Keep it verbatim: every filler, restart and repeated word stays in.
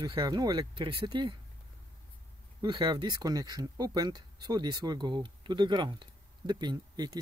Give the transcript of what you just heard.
We have no electricity, we have this connection opened, so this will go to the ground, the pin eighty.